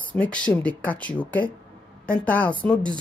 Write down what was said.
Make shame dey catch you, okay? Enter house, no.